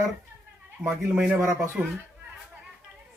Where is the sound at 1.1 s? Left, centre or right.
Centre.